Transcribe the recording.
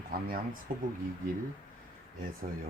광양 서북 2길에서요.